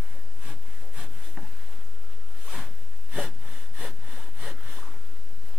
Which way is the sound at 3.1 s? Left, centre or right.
Right.